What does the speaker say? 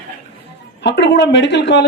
అక్కడ కూడా medical college.